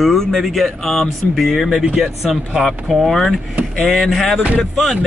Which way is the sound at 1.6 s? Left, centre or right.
Centre.